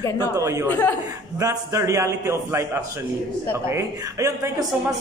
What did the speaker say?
Ganon. Totoo yun. That's the reality of life actually. Totoo. Okay? Ayun, thank you so much.